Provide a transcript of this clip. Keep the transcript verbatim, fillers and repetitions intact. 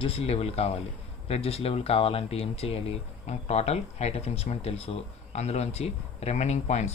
Reduced level కావాలి. Reduced level కావాలంటే ఏం చేయాలి? మనకు total height of instrument తెలుసు. అందులోంచి రిమైనింగ్ పాయింట్స్.